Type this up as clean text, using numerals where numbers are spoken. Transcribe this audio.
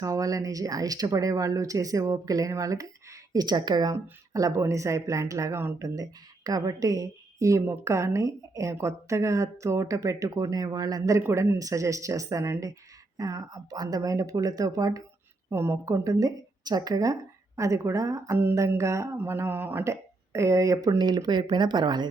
కావాలని ఇష్టపడే వాళ్ళు, చేసే ఓపిక లేని వాళ్ళకి ఈ చక్కగా అలా బోనిసాయి ప్లాంట్ లాగా ఉంటుంది. కాబట్టి ఈ మొక్కని కొత్తగా తోట పెట్టుకునే వాళ్ళందరికీ కూడా నేను సజెస్ట్ చేస్తానండి. అందమైన పూలతో పాటు ఓ మొక్క ఉంటుంది చక్కగా, అది కూడా అందంగా మనం అంటే ఎప్పుడు నీళ్ళు పోయకపోయినా పర్వాలేదు.